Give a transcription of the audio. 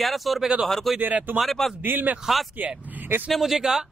1100 रुपए का तो हर कोई दे रहा है, तुम्हारे पास डील में खास क्या है? इसने मुझे कहा।